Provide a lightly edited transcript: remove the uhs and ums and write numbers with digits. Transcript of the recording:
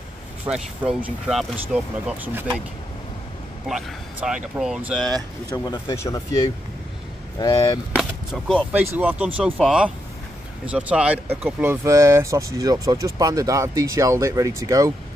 Fresh frozen crab and stuff, and I've got some big black tiger prawns there, which I'm going to fish on a few. So I've got basically what I've done so far is I've tied a couple of sausages up. So I've just banded that, I've deshelled it, ready to go.